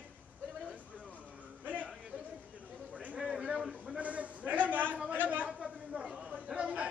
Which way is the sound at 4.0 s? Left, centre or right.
Right.